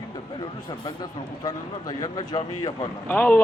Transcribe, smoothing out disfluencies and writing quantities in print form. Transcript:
De ben ölürsem benden sonra utanırlar da yerine camiyi yaparlar. Allah.